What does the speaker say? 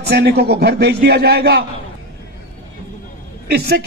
सैनिकों को घर भेज दिया जाएगा। इससे।